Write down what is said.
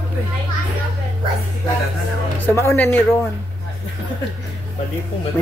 So mauna ni Ron.